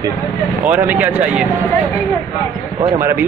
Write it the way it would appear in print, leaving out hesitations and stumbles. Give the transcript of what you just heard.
और हमें क्या चाहिए? और हमारा बिल।